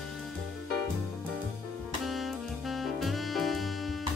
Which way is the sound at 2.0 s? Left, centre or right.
Centre.